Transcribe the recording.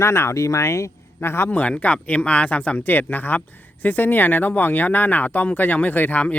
หน้าหนาวดีไหมนะครับ เหมือนกับ MR 337นะครับซิเซเนียเนี่ยต้องบอกอย่างนี้ครับหน้าหนาวต้อมก็ยังไม่เคยทำ